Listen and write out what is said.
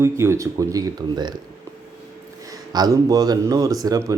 தூக்கி வச்சு கொஞ்சிக்கிட்டு இருந்தார். அதுவும் போக இன்னொரு சிறப்பு.